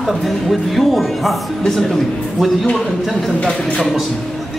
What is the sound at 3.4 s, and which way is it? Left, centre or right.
Speech, centre.